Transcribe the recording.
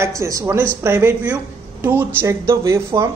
Access. One is private view, two check the waveform.